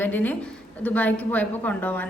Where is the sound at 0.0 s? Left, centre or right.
Centre.